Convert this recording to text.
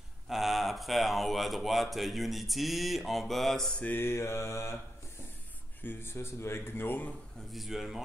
Après, en haut à droite, Unity. En bas, c'est ça doit être GNOME, visuellement.